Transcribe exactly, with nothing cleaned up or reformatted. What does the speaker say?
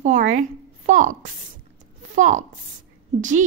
For fox, fox. G.